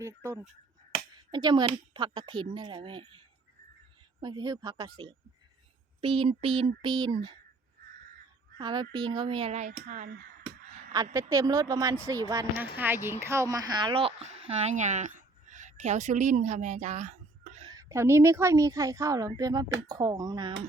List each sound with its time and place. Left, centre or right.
0.0 s speech: centre
8.5 s speech: centre; by 10.2 s right
10.9 s a woman's voice: centre; by 17.7 s right
17.7 s speech: centre